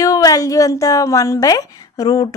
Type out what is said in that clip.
Q value ఎంత? 1 by root.